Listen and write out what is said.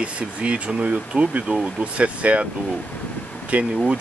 Esse vídeo no YouTube do Cessé do Kenwood